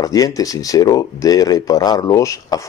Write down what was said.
Ardiente sincero de repararlos a